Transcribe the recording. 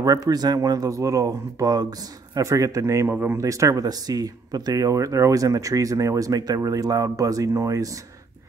Represent one of those little bugs. I forget the name of them. They start with a C, but they're always in the trees and they always make that really loud buzzing noise.